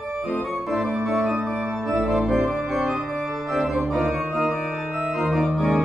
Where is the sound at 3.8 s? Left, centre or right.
Centre.